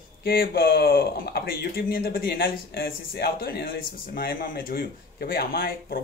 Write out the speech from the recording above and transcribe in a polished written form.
કે આપણે યુટ્યુબની અંદર બધી એનાલિસિસ આવતો હોય ને, એનાલિસિસમાં એમાં મેં જોયું કે ભાઈ, આમાં એક.